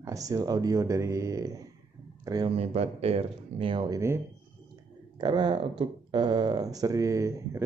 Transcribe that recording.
Hasil audio dari Realme Buds Air Neo ini. Karena untuk seri